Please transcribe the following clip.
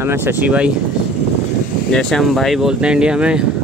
नाम है शशि भाई, जैसे हम भाई बोलते हैं इंडिया में।